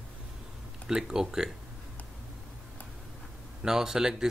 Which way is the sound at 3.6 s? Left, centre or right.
Centre.